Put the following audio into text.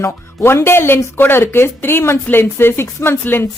One day lens கூட இருக்கு. 3 months lens, 6 months lens.